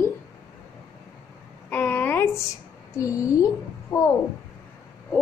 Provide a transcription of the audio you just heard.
H T O.